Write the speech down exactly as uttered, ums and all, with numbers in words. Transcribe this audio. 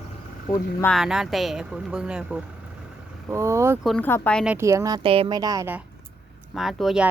คุณมาหน้าแต่คุณเบิ่งเลยคุณ โอ้ยคนเข้าไปในเถียงหน้าแต่ไม่ได้เลย หมาตัวใหญ่